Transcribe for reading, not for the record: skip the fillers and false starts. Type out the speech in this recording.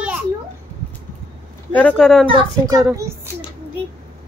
करो करो, अनबॉक्सिंग करो।